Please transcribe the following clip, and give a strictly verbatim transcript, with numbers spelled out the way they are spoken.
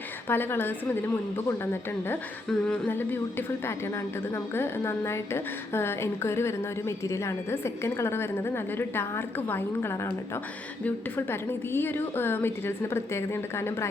പല കളേഴ്സും ഇതിന് മുൻപ് കൊണ്ടുവന്നിട്ടുണ്ട്. നല്ല ബ്യൂട്ടിഫുൾ പാറ്റേൺ ആണ് ഇത്. നമുക്ക് നന്നായിട്ട് എൻക്വയറി വരുന്ന ഒരു മെറ്റീരിയലാണിത്. സെക്കൻഡ് കളർ വരുന്നത് നല്ലൊരു ഡാർക്ക് വൈൻ കളറാണ് കേട്ടോ. Beautiful pattern. ഇത് ഈ ഒരു മെറ്റീരിയൽസിന് പ്രത്യേകതയുണ്ട്, കാരണം.